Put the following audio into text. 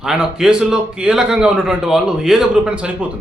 ఆయన కేసుల్లో కీలకంగా ఉన్నటువంటి వాళ్ళు ఏదో ఒక రూపాయన చనిపోతున్నారు.